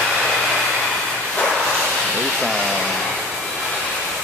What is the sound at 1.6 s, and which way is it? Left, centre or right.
Bow-wow, centre.